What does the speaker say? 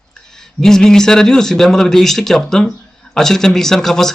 Biz bilgisayara diyoruz ki ben burada bir değişiklik yaptım. Açılırken bilgisayarın kafası.